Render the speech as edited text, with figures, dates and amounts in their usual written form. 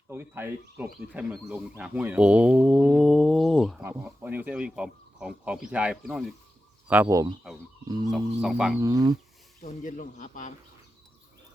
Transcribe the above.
ตรงที่ไถกลบนี่ใช่มันลงหาห้วยนะ โอ้ มาวันนี้ก็ใช้วิ่งของพี่ชายพี่น้อง ครับผม ครับผม สองฝั่ง ตอนเย็นลงหาปลา